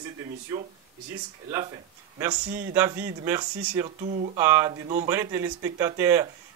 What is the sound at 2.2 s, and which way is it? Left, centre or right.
Speech, centre.